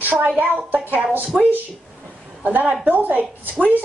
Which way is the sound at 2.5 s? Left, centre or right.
Right.